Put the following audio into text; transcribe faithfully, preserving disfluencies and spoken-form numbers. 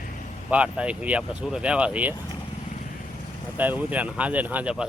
બાર તારીખ સુધી આપણે સુરત આવ્યા છીએ. અત્યારે ઉતર્યા ને સાંજે ને સાંજે પાછા.